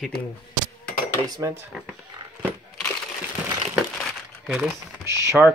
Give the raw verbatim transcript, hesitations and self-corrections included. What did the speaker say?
Hitting placement. Here it is, Shark.